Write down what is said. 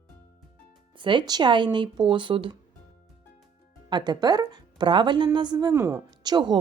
Це чайний посуд. А тепер правильно назвемо, чого